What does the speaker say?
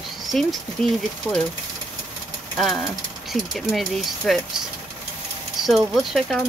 Seems to be the clue to get rid of these thrips. So we'll check on